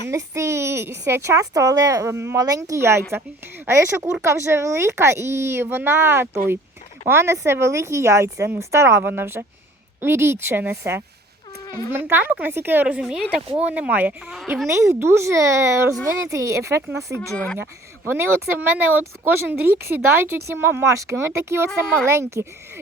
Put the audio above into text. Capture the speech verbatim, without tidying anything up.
Нестися часто, але маленькі яйця. А якщо курка вже велика і вона той, вона несе великі яйця, ну, стара вона вже, і рідше несе. В бентамок, наскільки я розумію, такого немає. І в них дуже розвинутий ефект насиджування. Вони оце в мене от кожен рік сідають оці мамашки, вони такі оце маленькі.